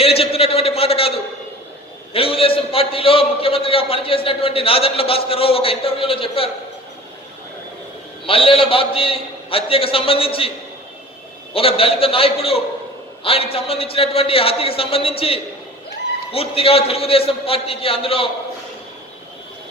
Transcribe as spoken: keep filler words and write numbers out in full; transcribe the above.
నేను చెప్తున్నటువంటి మాట కాదు. తెలుగుదేశం పార్టీలో ముఖ్యమంత్రిగా పనిచేసినటువంటి నాదెండ్ల భాస్కర్రావు ఒక ఇంటర్వ్యూలో చెప్పారు, మల్లెల బాబ్జీ హత్యకు సంబంధించి ఒక దళిత నాయకుడు ఆయనకు సంబంధించినటువంటి హత్యకు సంబంధించి పూర్తిగా తెలుగుదేశం పార్టీకి అందులో.